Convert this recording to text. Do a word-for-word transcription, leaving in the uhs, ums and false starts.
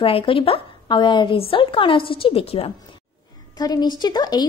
Try କରିବା ଆଉ ଏହାର ରେଜଲ୍ଟ କ'ଣ ଆସୁଛି ଦେଖିବା। ଥରେ ନିଶ୍ଚିତ ଏଇ।